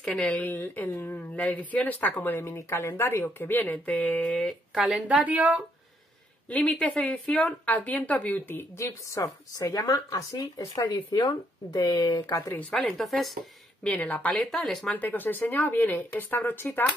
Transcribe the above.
Que en la edición está como de mini calendario, que viene de calendario Limited Edición Adviento Beauty, Gift Shop, se llama así esta edición de Catrice, ¿vale? Entonces viene la paleta, el esmalte que os he enseñado, viene esta brochita.